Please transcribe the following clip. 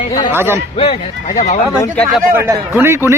आज माझ्या भावाने दोन कॅच पकडल्या. कुणी कुणी?